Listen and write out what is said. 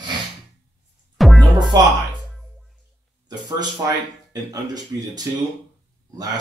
Number 5, the first fight in Undisputed 2 last.